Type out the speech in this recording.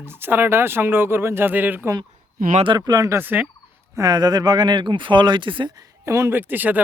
চারাটা সংগ্রহ করবেন যাদের এরকম মাদার প্লান্ট আছে, যাদের বাগানে এরকম ফল হইতেছে, এমন ব্যক্তির সাথে।